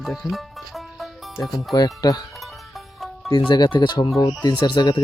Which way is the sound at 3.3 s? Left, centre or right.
Left.